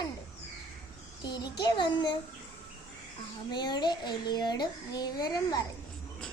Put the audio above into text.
കണ്ടു. തിരികെ വന്ന് ആമയോട് എലിയോട് വിവരം പറഞ്ഞു.